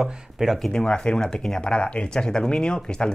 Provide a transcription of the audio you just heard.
pero aquí tengo que hacer una pequeña parada. El chasis de aluminio, cristal de